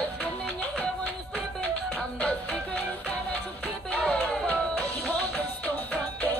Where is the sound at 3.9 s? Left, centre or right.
Left.